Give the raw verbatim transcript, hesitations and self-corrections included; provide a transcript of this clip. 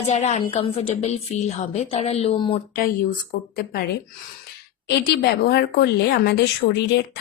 যারা uncomfortable feel হবে তারা লো মোডটা ইউজ করতে পারে। এটি ব্যবহার করলে আমাদের শরীরের।